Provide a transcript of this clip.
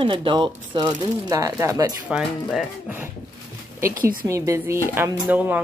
An adult, so this is not that much fun, but it keeps me busy. I'm no longer.